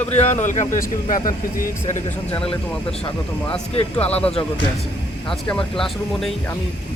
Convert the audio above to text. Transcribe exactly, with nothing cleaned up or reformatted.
Everyone, welcome to S K Math and Physics Education চ্যানেলে তোমাদের স্বাগতম। আজকে একটু আলাদা জগতে আছি। আজকে আমার ক্লাসরুমও নেই, আমি।